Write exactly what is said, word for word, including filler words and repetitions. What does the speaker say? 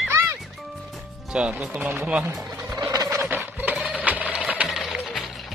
Jatuh teman-teman.